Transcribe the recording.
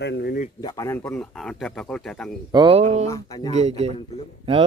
Ini tidak panen pun ada bakul datang ke rumah tanya panen belum.